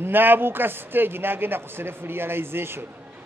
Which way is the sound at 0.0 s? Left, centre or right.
Right.